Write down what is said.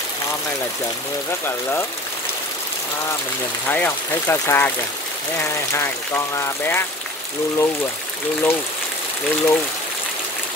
Hôm nay là trời mưa rất là lớn. Mình nhìn thấy không? Thấy xa xa kìa, thấy hai cái con bé Lulu à, Lulu, Lulu.